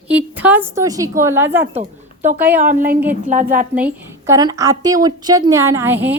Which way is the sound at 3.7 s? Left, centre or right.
Centre.